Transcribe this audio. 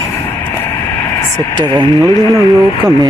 സെറ്റാക്കാം. നിങ്ങളിങ്ങനെ ഉപയോഗിക്കാം.